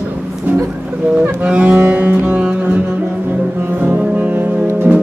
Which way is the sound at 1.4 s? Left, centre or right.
Right.